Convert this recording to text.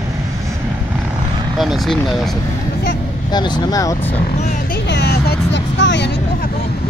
Lähme sinna, Joosep. Lähme sinna mäe otsa. Teine sats läks ka ja nüüd kohe.